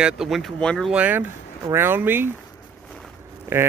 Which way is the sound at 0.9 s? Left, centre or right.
Right.